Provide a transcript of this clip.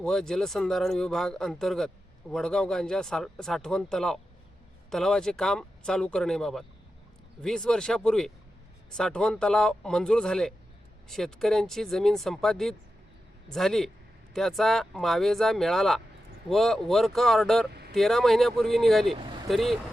व जलसंधारण विभाग अंतर्गत वडगाव गांजा साठवण तलावाचे काम चालू करण्याबाबत 20 वर्षापूर्वी साठवण तलाव मंजूर झाले. शेतकऱ्यांची जमीन संपादित झाली, त्याचा मावेजा मिळाला व वर्क ऑर्डर 13 महिन्यापूर्वी निघाली तरी.